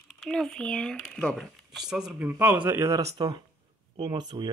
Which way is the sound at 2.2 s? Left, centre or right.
Right.